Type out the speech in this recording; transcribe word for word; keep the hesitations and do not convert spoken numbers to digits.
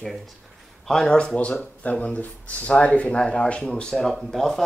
How on earth was it that when the Society of United Irishmen was set up in Belfast,